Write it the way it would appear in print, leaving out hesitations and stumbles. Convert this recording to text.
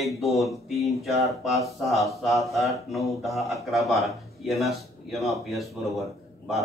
1, 2, 3, 4, 5, 6, 7, 8, 9, 10, 11, 12. N of S बरोबर 12.